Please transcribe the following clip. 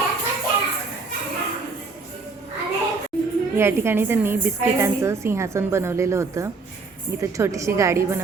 या ठिकाणी त्यांनी बिस्किटांचं सिंहासन बनवलेलं होतं. इथं छोटीशी गाडी.